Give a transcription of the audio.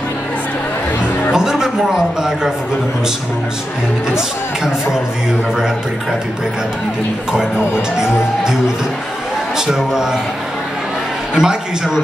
A little bit more autobiographical than most songs, and it's kind of for all of you who have ever had a pretty crappy breakup and you didn't quite know what to do with it. So, in my case, I wrote